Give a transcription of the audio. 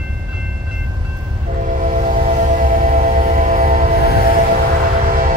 (no speech)